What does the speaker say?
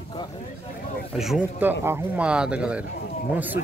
A junta arrumada, galera. Manso.